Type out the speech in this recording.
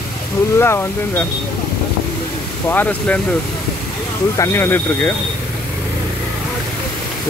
ஃபுல்லாக வந்து இந்த ஃபாரஸ்ட்லேருந்து ஃபுல் தண்ணி வந்துட்டுருக்கு.